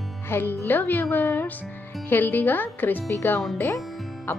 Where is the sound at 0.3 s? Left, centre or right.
Left.